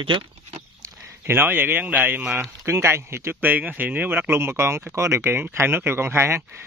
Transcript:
Trước thì nói về cái vấn đề mà cứng cây thì trước tiên thì nếu mà đất lung mà con có điều kiện khai nước thì con khai ha.